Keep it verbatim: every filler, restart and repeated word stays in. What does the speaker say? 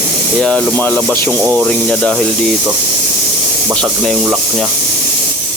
Kaya lumalabas yung o-ring niya dahil dito. Basag na yung lock niya.